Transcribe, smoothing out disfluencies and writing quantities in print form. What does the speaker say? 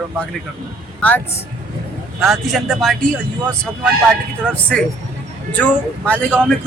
मागणी करतो. आज भारतीय जनता पार्टी और युवा स्वाभिमान पार्टी की तरफ से जो मालेगांव में।